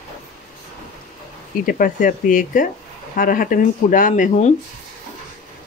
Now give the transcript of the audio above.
ඊට පස්සේ අපි ඒක හරහට මෙහෙම කුඩා මැහුම්.